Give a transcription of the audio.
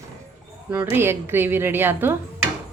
ನೋಡಿರಿ, egg gravy ready ಆಯ್ತು.